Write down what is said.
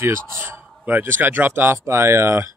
But just got dropped off by